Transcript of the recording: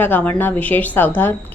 गावांना विशेष सावधान.